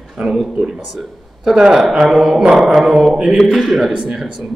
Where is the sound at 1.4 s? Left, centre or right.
Centre.